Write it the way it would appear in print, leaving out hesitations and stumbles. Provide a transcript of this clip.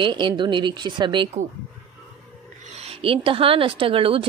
ಎಂದು ನಿರೀಕ್ಷಿಸಬೇಕು. ಇಂತಹ ನಷ್ಟಗಳು.